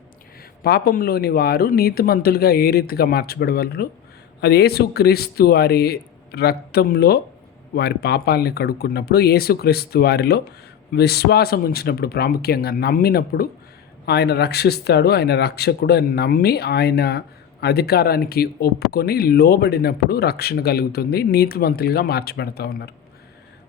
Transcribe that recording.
పాపంలోని వారు నీతిమంతులుగా ఏ రీతిగా మార్చబడగలరు? అది యేసుక్రీస్తు వారి రక్తంలో వారి పాపాలని కడుక్కున్నప్పుడు, యేసుక్రీస్తు వారిలో విశ్వాసం ఉంచినప్పుడు, ప్రాముఖ్యంగా నమ్మినప్పుడు ఆయన రక్షిస్తాడు, ఆయన రక్షకుడు అని నమ్మి ఆయన అధికారానికి ఒప్పుకొని లోబడినప్పుడు రక్షణ కలుగుతుంది, నీతిమంతులుగా మార్చబడతా ఉన్నారు.